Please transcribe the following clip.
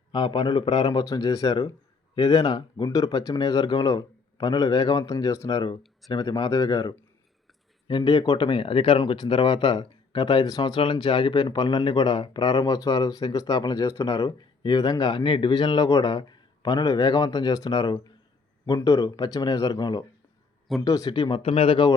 ఆ పనులు ప్రారంభోత్సవం చేశారు. ఏదైనా గుంటూరు పశ్చిమ నియోజకవర్గంలో పనులు వేగవంతం చేస్తున్నారు శ్రీమతి మాధవి గారు. ఎన్డీఏ కూటమి అధికారంలోకి వచ్చిన తర్వాత గత 5 సంవత్సరాల నుంచి ఆగిపోయిన పనులన్నీ కూడా ప్రారంభోత్సవాలు, శంకుస్థాపనలు చేస్తున్నారు. ఈ విధంగా అన్ని డివిజన్లో కూడా పనులు వేగవంతం చేస్తున్నారు గుంటూరు పశ్చిమ నియోజకవర్గంలో. గుంటూరు సిటీ మొత్తం మీదుగా.